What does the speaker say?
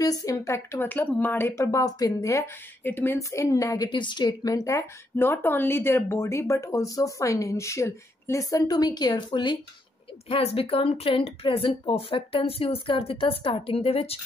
Impact مطلب ماڑے پربھاو پیندے آ۔ It means a negative statement ہے۔ Not only their body but also financial. Listen to me carefully. Has become trend, present perfect tense use کر دتا starting دے وچ۔